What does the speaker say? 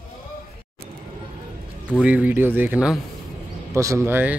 पूरी वीडियो देखना, पसंद आए।